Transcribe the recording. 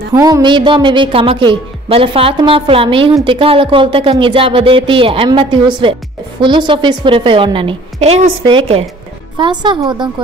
ހޫ، މީ ދޯ މިވީ ކަމަކީ. ބަލަ ފާތުމާފުޅާ، މީހުން ތިކަހަލަ ކޯލްތަކަށް އިޖާބަ ދޭތީ އަތްމަތި ހުސްވެ ފުލުސް އޮފީސް ފުރިފައި އޮންނަނީ. އޭ ހުސް ފޭކޭ. ފައިސާ ހޯދަން.